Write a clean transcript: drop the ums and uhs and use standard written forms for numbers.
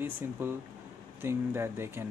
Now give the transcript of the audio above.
Simple thing that they can.